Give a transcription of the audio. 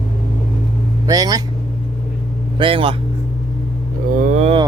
แรงไหม แรงวะ เออ